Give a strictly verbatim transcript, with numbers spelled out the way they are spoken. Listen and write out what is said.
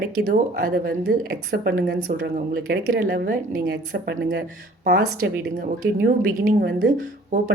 கிடைக்குதோ அதை வந்து அக்செப்ட் பண்ணுங்கன்னு சொல்கிறாங்க. உங்களுக்கு கிடைக்கிற லவ்வை நீங்கள் அக்செப்ட் பண்ணுங்கள், பாஸ்ட்டை விடுங்க. Okay, new beginning வந்து ஓப்பன்.